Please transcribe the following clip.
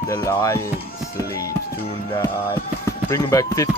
The lion sleeps tonight. Bringing back fifth.